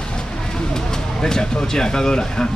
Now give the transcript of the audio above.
欲食讨食的，较过来哈。